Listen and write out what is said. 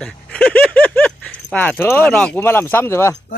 ป้าเถอะน้องกูมาลำซ้ำสิวะ